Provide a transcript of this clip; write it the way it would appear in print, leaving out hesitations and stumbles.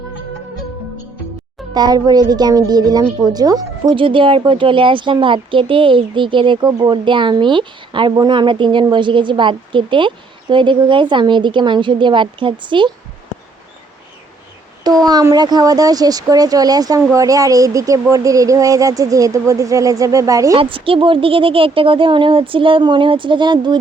তারপর এদিকে আমি দিয়ে দিলাম পুজো। পুজো দেওয়ার পর চলে আসলাম ভাত খেতে। এইদিকে দেখো বোর্ডে আমি আর বোনও আমরা তিনজন বসে গেছি ভাত খেতে। তো এই দেখো গাইস, আমি এদিকে মাংস দিয়ে ভাত খাচ্ছি। তো আমরা খাওয়া দাওয়া শেষ করে চলে আসলাম ঘরে। আর এইদিকে বর্দি রেডি হয়ে যাচ্ছে, যেহেতু বর্দি চলে যাবে বাড়ি। আজকে বর্দিকে দেখে একটা কথা মনে হচ্ছিল যেন দুই